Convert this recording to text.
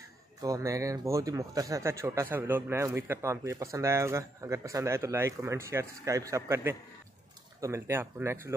तो मैंने बहुत ही मुख्तसर सा छोटा सा व्लॉग बनाया, उम्मीद करता हूँ आपको ये पसंद आया होगा। अगर पसंद आए तो like, comment, share, subscribe सब कर दें। तो मिलते हैं आपको नेक्स्ट।